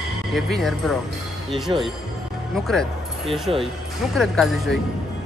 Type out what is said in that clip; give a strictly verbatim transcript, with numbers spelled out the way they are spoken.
E vineri, bro. E joi. Nu cred. E joi. Nu cred că azi e joi.